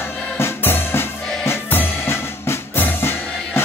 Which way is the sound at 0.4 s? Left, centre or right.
Left.